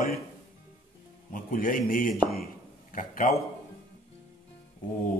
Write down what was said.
Uma colher e meia de cacau. O